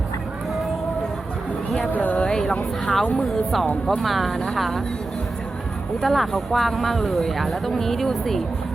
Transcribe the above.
เพียบเลยรองเท้ามือสองก็มานะคะ อุ้ยตลาดเขากว้างมากเลยอะแล้วตรงนี้ดูสิ